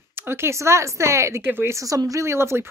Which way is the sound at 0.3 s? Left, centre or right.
Right.